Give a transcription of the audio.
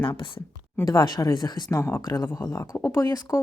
Написи. Два шари захисного акрилового лаку обов'язково.